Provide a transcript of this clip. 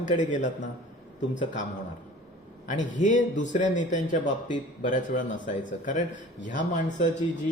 कडे गेलात ना, तुमचं काम होणार. आणि हे दुसऱ्या नेत्यांच्या बाबतीत बऱ्याच वेळा नसायचं, कारण ह्या माणसाची जी